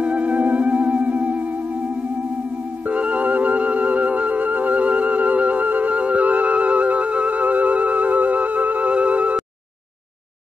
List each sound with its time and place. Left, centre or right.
0.0 s music: right
2.8 s music: right